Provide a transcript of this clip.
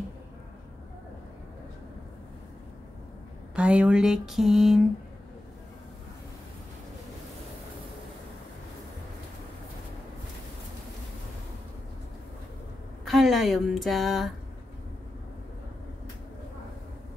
바이올레킨, 칼라 염자.